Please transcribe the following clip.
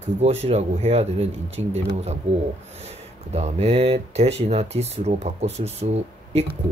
그것이라고 해야 되는 인칭대명사고, 그 다음에 that이나 this로 바꿔 쓸 수 있고.